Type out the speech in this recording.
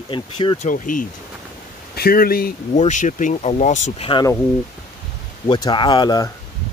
And pure Tawheed, purely worshiping Allah subhanahu wa ta'ala.